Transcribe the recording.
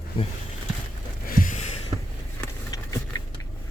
네.